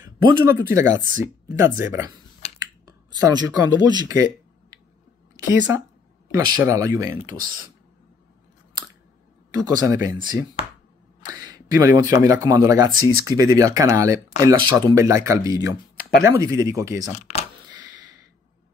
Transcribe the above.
Buongiorno a tutti ragazzi, da Zebra. Stanno circolando voci che Chiesa lascerà la Juventus. Tu cosa ne pensi? Prima di continuare, mi raccomando ragazzi, iscrivetevi al canale e lasciate un bel like al video. Parliamo di Federico Chiesa.